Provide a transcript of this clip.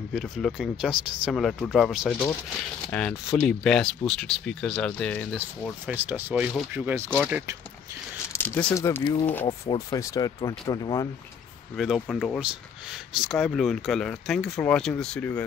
Beautiful looking, just similar to driver side door, and fully bass boosted speakers are there in this Ford Fiesta. So I hope you guys got it. This is the view of Ford Fiesta 2021 with open doors, sky blue in color. Thank you for watching this video, guys.